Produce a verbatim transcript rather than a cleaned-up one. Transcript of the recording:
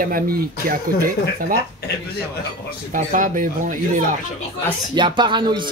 Il y a mamie qui est à côté, ça va? Papa, mais bon, il est là. Il y a Parano ici.